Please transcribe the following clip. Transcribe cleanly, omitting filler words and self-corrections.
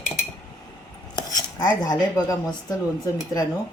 काय झालंय बघा मस्त लोणचं मित्रांनो.